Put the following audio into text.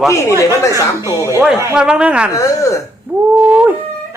กี้นี่เลยมันได้สามตัว โอ้ยงวดบางเรื่องหัน เออ บุ้ย